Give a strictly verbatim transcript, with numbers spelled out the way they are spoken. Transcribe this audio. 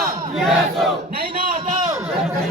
नैना हटाओ।